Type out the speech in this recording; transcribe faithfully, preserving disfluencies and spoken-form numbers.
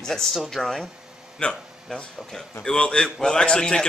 Is that still drawing? No. No? Okay. No. It will, it will actually Well, I mean, take.